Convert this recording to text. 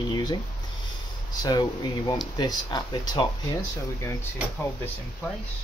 Using. So we want this at the top here, so we're going to hold this in place.